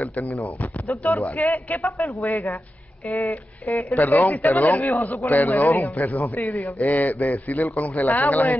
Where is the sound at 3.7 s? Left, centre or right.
Left.